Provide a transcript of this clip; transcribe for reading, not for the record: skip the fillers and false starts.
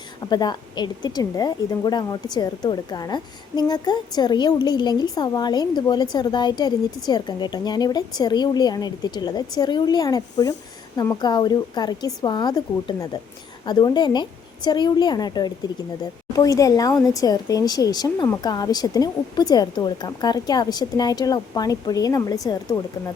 അപ്പോൾ ഇതാ എടുത്തിട്ടുണ്ട്. ഇതും കൂടെ അങ്ങോട്ട് ചേർത്ത് കൊടുക്കുകയാണ്. നിങ്ങൾക്ക് ചെറിയ ഉള്ളി ഇല്ലെങ്കിൽ സവാളയും ഇതുപോലെ ചെറുതായിട്ട് അരിഞ്ഞിട്ട് ചേർക്കാം കേട്ടോ. ഞാനിവിടെ ചെറിയ ഉള്ളിയാണ് എടുത്തിട്ടുള്ളത്. ചെറിയ ഉള്ളിയാണ് എപ്പോഴും നമുക്ക് ആ ഒരു കറിക്ക് സ്വാദ് കൂട്ടുന്നത്. അതുകൊണ്ട് തന്നെ ചെറിയ ഉള്ളിയാണ് കേട്ടോ എടുത്തിരിക്കുന്നത്. അപ്പോൾ ഇതെല്ലാം ഒന്ന് ചേർത്തതിന് ശേഷം നമുക്ക് ആവശ്യത്തിന് ഉപ്പ് ചേർത്ത് കൊടുക്കാം. കറിക്ക് ആവശ്യത്തിനായിട്ടുള്ള ഉപ്പാണ് ഇപ്പോഴേ നമ്മൾ ചേർത്ത് കൊടുക്കുന്നത്.